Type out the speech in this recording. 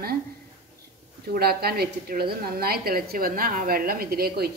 ചൂടാക്കാൻ വെച്ചിട്ടുള്ളത്. നന്നായി തിളച്ച് വന്ന ആ വെള്ളം ഇതിലേക്ക് ഒഴിച്ച്.